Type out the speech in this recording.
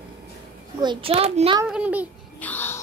Great job. Now we're gonna be... No.